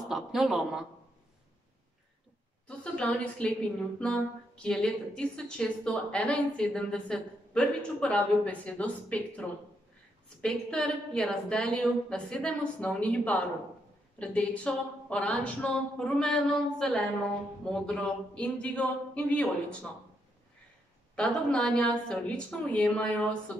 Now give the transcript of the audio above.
Stopnjo loma. To so glavni sklepi Newtona, ki je leta 1671 prvič uporabil besedo spektrum. Spekter je razdelil na sedem osnovnih barv: rdečo, oranžno, rumeno, zeleno, modro, indigo in vijolično. Ta dognanja se odlično ujemajo s.